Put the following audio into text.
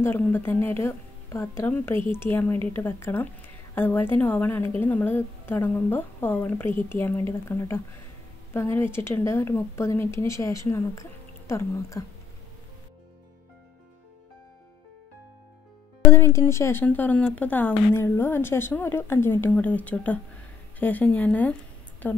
തുടങ്ങുമ്പോൾ തന്നെ ഒരു പാത്രം പ്രീഹീറ്റ് ചെയ്യാൻ വേണ്ടിയിട്ട് വെക്കണം. അതുപോലെ തന്നെ ഓവൺ ആണെങ്കിലും നമ്മൾ തുടങ്ങുമ്പോൾ ഓവൺ പ്രീഹീറ്റ് ചെയ്യാൻ വേണ്ടി വെക്കണം കേട്ടോ. അപ്പോൾ അങ്ങനെ വെച്ചിട്ടുണ്ട്. ഒരു 30 മിനിറ്റിന് ശേഷം നമുക്ക് തുറന്ന് നോക്കാം. 30 മിനിറ്റിന് ശേഷം തുറന്നപ്പോൾ ഇതാവുന്നേ ഉള്ളൂ. അതിന് ശേഷം ഒരു 5 മിനിറ്റും കൂടെ വെച്ചു കേട്ടോ. ശേഷം ഞാൻ തുറന്ന്